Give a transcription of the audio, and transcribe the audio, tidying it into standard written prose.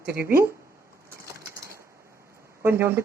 திருவி கொஞ்சோண்டு.